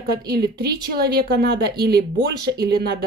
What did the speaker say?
Или три человека надо, или больше, или надо.